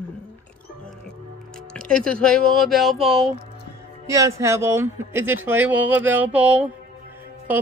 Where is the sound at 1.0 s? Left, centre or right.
Centre.